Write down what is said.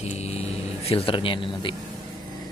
Di filternya ini nanti.